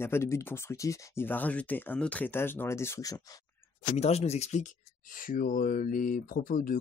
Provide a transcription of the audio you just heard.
N'a pas de but constructif, il va rajouter un autre étage dans la destruction. Le Midrash nous explique sur les propos de